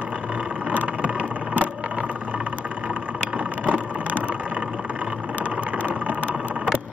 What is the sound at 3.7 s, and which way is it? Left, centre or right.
Vehicle, right.